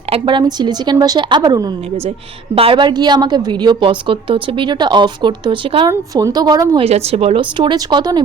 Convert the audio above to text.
একবার আমি chilli chicken বাসায় আবার উনুন নেমে যাই। বারবার গিয়ে আমাকে ভিডিও পজ করতে হচ্ছে, ভিডিওটা অফ করতে হচ্ছে, কারণ ফোন তো গরম হয়ে যাচ্ছে বলো, স্টোরেজ কত নেবে।